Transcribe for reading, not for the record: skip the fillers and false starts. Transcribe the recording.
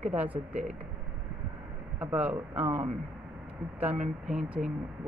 It as a dig about diamond painting.